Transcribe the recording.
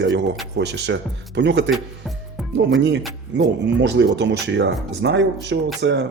Його хоче ще понюхати. Ну, мені, ну, можливо, тому що я знаю, що це.